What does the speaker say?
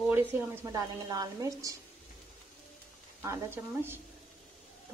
थोड़ी सी हम इसमें डालेंगे लाल मिर्च, आधा चम्मच।